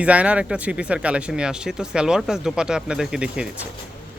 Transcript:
Designer একটা three পিসের collection নিয়ে আসছি। তো সালোয়ার প্লাস দোপাট্টা আপনাদেরকে দেখিয়ে দিচ্ছি।